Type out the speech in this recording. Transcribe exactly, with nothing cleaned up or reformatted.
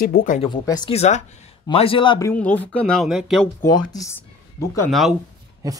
Ainda eu vou pesquisar, mas ele abriu um novo canal, né? Que é o Cortes do canal.